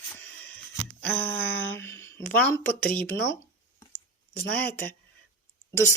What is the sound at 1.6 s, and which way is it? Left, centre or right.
Speech, centre.